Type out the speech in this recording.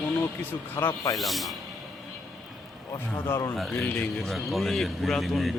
কোনো কিছু খারাপ পাইলাম না। অসাধারণ বিল্ডিং, অনেক পুরাতন।